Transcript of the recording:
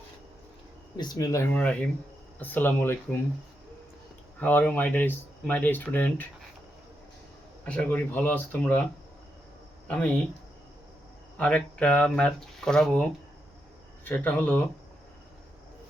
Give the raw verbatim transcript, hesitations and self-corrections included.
বিসমিল্লাহির রাহিম। আসসালামু আলাইকুম। How are you, my dear my dear student? আশা করি ভালো আছো তোমরা। আমি আরেকটা ম্যাথ করাবো, সেটা হলো।